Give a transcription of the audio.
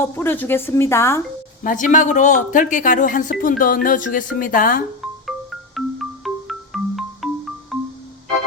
뿌려주겠습니다. 마지막으로 들깨가루 한 스푼도 넣어주겠습니다.